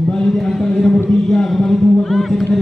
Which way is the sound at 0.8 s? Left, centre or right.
Centre.